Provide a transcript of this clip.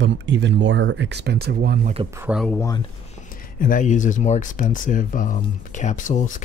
an even more expensive one, like a pro one, and that uses more expensive capsules.